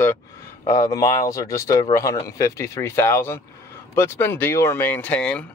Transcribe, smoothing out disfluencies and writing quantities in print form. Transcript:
So the miles are just over 153,000, but it's been dealer maintained.